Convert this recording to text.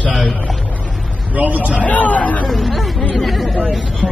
So, roll the tape.